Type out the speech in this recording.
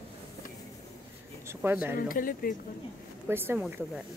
Questo qua è bello. Anche le pecore. Questo è molto bello.